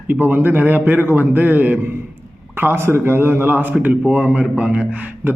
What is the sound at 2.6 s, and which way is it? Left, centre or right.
Speech, right.